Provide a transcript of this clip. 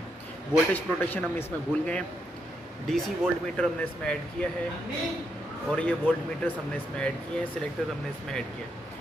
Voltage protection हम इसमें भूल गए हैं। DC volt meter हमने इसमें ऐड किया है और ये वोल्ट मीटर्स हमने इसमें ऐड किए हैं, सिलेक्टर हमने इसमें ऐड किया है।